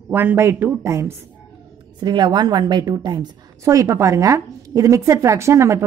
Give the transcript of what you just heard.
1 by 2 times. சரிங்களா? 1 1 by 2 times. So இப்போ பாருங்கள், இது மிக்சட் ஃப்ராக்ஷன். நம்ம இப்போ